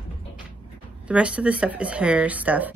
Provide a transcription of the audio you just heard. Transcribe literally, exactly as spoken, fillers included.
The rest of the stuff is hair stuff.